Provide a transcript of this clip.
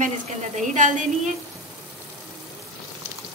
मैंने इसके अंदर दही डाल देनी है।